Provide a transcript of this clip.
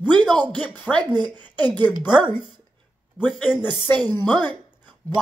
We don't get pregnant and give birth within the same month.